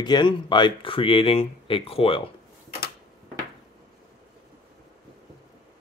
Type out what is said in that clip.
Begin by creating a coil.